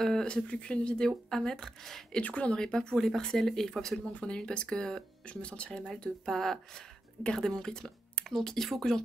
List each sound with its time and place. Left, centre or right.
0.0 s speech: centre
0.5 s speech: left; by 2.0 s centre
2.1 s speech: left
5.2 s speech: left
6.2 s speech: centre